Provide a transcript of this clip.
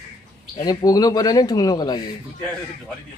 अनि पुग्नु पर्यो नि ठुङ्नुको लागि।